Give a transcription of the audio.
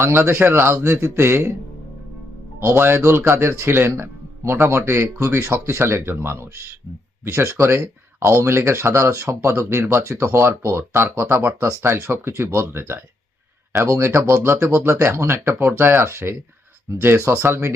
বাংলাদেশের রাজনীতিতে ওবায়দুল কাদের ছিলেন মোটামুটি খুবই শক্তিশালী একজন মানুষ। বিশেষ করে আওয়ামী লীগের সাধারণ সম্পাদক নির্বাচিত হওয়ার পর তার কথাবার্তা, স্টাইল সবকিছুই বদলে যায় এবং এটা বদলাতে বদলাতে এমন একটা পর্যায়ে আসে যে সোশ্যাল মিডিয়া।